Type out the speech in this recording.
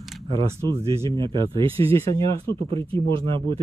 Растут здесь зимние опята. Если здесь они растут, то прийти можно будет.